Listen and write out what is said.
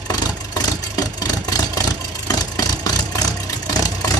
(no speech)